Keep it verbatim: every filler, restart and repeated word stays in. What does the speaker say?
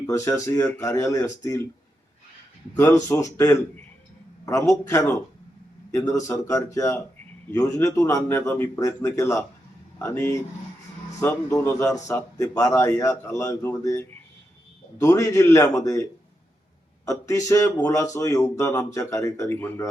प्रशासकीय कार्यालय असतील, गर्ल्स हॉस्टेल प्रामुख्यानं केंद्र सरकारच्या योजनेतून आणण्याचा मी प्रयत्न केला आणि सन दोन हजार सात ते बारा या कालावधीमध्ये दोन्ही जिल्ह्यामध्ये अतिशय मोलाचं योगदान आमच्या कार्यकारी मंडळात.